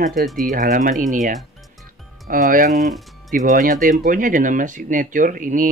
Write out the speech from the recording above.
Ada di halaman ini ya. Yang di bawahnya tempo ini ada nama signature. Ini.